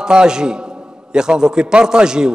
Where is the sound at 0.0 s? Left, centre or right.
Centre.